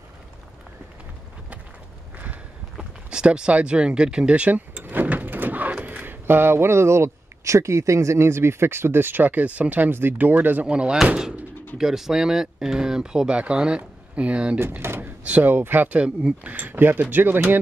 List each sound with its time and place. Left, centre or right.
2.8 s speech: centre
10.7 s speech: centre
11.8 s speech: centre
14.8 s drawer open or close: right
15.2 s speech: right
16.0 s speech: centre
16.5 s speech: right